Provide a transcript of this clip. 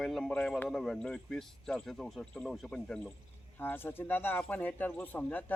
Mobile number आहे माझा 9921464995. हा सचिन दादा, आपण हे टरबूज समजा.